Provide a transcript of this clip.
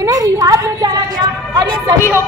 इन्हें रिहैब ले जाया गया और ये सही हो।